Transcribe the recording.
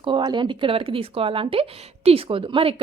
తీసుకోవాలి అంటే ఇక్కడ వరకు తీసుకోవాలంటే తీసుకోదు. మరి.